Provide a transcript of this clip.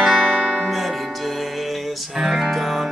Many days have gone.